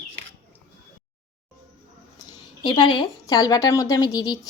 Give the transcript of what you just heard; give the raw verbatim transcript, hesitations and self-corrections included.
এবারে চাল বাটার মধ্যে আমি দিয়ে দিচ্ছি।